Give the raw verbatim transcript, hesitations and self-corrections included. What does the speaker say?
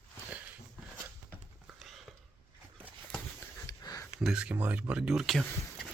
Диски мають бордюрки.